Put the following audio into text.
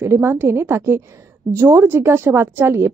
রিমান্ডে এনে তাকে জোর জিজ্ঞাসাবাদ চালিয়ে।